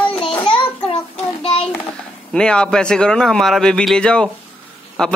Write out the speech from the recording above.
ले लो क्रोकोडाइल। नहीं, आप ऐसे करो ना, हमारा बेबी ले जाओ।